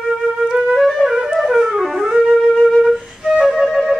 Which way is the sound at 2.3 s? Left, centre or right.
Centre.